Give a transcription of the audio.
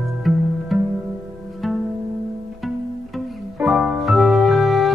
(no speech)